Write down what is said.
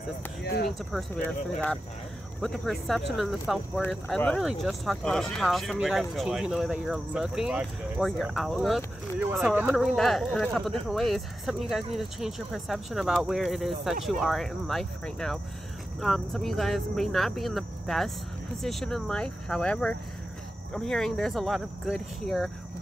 You need to persevere through that. With the perception and the self-worth, I literally just talked about how some of you guys are changing the way that you're looking or your outlook. So I'm going to read that in a couple different ways. Some of you guys need to change your perception about where it is that you are in life right now. Some of you guys may not be in the best position in life. However, I'm hearing there's a lot of good here.